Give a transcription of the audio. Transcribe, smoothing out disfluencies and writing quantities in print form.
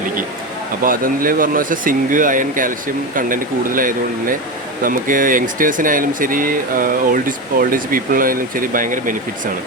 അപ്പോൾ അതെന്തിൽ പറഞ്ഞു വെച്ചാൽ zinc, iron, calcium content കൂടുതലായതുകൊണ്ട് തന്നെ നമുക്ക് യങ്സ്റ്റേഴ്സിനായാലും ശരി, ഓൾഡ് ഏജ് പീപ്പിളിനായാലും ശരി ഭയങ്കര ബെനിഫിറ്റ്സ് ആണ്.